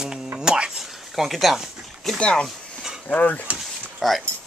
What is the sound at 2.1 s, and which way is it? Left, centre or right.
Speech, left.